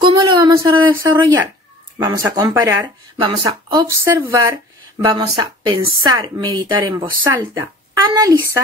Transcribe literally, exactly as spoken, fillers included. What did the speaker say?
¿Cómo lo vamos a desarrollar? Vamos a comparar, vamos a observar, vamos a pensar, meditar en voz alta, analizar.